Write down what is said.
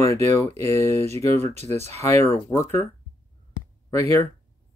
What you want to do is you go over to this hire a worker right here.